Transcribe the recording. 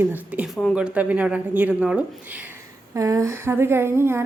നിർത്തി. ഫോൺ കൊടുത്താൽ പിന്നെ അവിടെ അടങ്ങിയിരുന്നോളും. അത് കഴിഞ്ഞ് ഞാൻ.